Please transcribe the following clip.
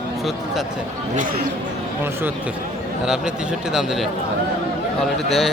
70 চাচ্ছে, 69। আর আপনি 63 দাম দিলেন, অলরেডি দেওয়াই।